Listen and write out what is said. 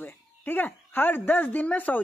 ठीक है, हर 10 दिन में 100।